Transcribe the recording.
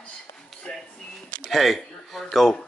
Hey, go.